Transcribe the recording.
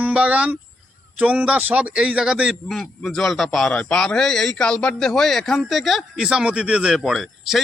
বাগান, চোংদা সব এই জায়গাতেই জলটা পার হয়। পার হয়ে এই কালভার্ট দিয়ে হয়ে এখান থেকে ইছামতিতে যেয়ে পড়ে। সেই।